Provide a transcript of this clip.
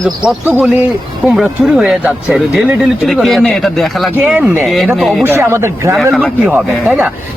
কতগুলি কুমড়া চুরি হয়ে যাচ্ছে, ডেলি ডেলি চুরি করে যাচ্ছে। এটা দেখা লাগবে। কে নেয়? এটা তো অবশ্যই আমাদের গ্রামের লোকই হবে, তাই না?